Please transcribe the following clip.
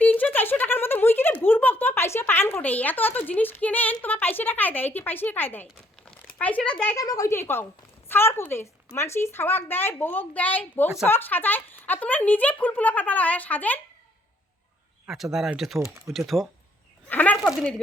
300-400 টাকার মধ্যে মুই কিন্তু বুড়বক, তোমার পয়সা পান কোটে? এত এত জিনিস কেনেন, তোমার পয়সাটা কায় দেয়? এটি পয়সা কায় দেয়? পয়সাটা দেয় কায় মোক ওইটাই কও। ছাওয়ার কোদে মানসি ছাওয়াক দেয়, বউক দেয়, বউ ছাওয়াক সাজায়, আর তোমরা নিজে ফুলফুলা ফালফালা হয়ে সাজেন। আচ্ছা দাঁড়া, ওইটা থো, ওইটা থো। আমার কতদিনে দিবে?